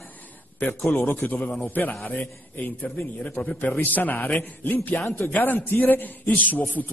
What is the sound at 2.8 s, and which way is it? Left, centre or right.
A man's voice, centre.